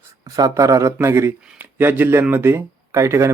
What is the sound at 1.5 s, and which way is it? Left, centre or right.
Speech, right.